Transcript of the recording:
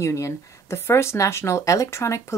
Union, the first national electronic